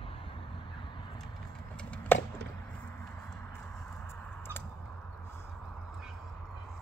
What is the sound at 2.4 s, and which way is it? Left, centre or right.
Chop, right.